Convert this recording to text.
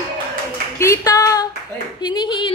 Tito! Hinihila.